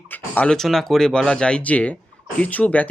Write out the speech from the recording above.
আলোচনা করে বলা যায় যে কিছু।